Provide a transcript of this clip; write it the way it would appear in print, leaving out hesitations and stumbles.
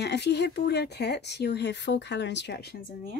Now if you have bought our kit, you'll have full colour instructions in there.